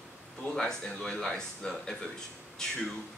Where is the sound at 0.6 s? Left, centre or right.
Centre.